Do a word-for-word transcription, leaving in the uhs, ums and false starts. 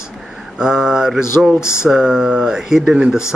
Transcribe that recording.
Uh, results uh, hidden in the